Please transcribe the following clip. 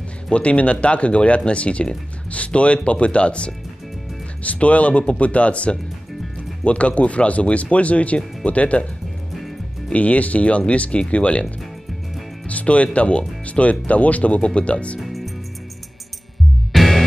Вот именно так и говорят носители. Стоит попытаться. Стоило бы попытаться. Вот какую фразу вы используете, вот это и есть ее английский эквивалент. Стоит того, чтобы попытаться.